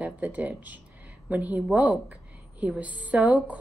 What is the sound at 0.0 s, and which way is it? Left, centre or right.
A woman's voice, centre.